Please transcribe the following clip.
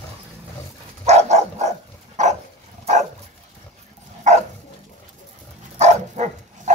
(no speech)